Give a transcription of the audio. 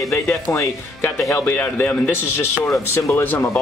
They definitely got the hell beat out of them, and this is just sort of symbolism of